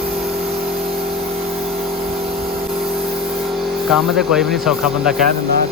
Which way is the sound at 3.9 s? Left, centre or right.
Centre.